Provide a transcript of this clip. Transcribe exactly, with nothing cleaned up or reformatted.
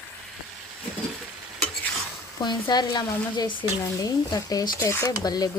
పోయినసారి ఇలా మా అమ్మ చేసిందండి, ఇంకా టేస్ట్ అయితే భలే.